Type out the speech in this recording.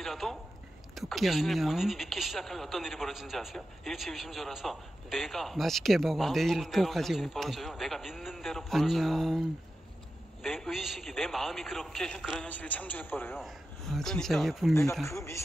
토끼 그 미신을 안녕. 본인이 믿기 시작하면 어떤 일이 벌어진지 아세요? 일체유심조라서 내가 맛있게 먹어. 내일 또 가지고 올게. 벌어져요. 내가 믿는 대로 벌어져요. 안녕. 내 의식이, 내 마음이 그렇게 그런 현실을 창조해버려요. 아, 진짜 그러니까 예쁩니다. 내가 그